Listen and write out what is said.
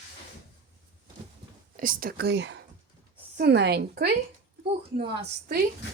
Ось такий синенький, пухнастий.